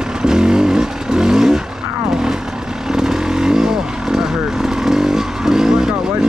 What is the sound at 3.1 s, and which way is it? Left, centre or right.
Vehicle, centre.